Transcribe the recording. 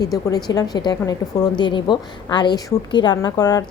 সিদ্ধ করেছিলাম সেটা এখন একটু ফোড়ন দিয়ে নিব। আর এই শুটকি রান্না করার